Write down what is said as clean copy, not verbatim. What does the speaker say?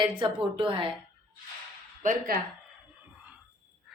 त्यांचा फोटो आहे बर का.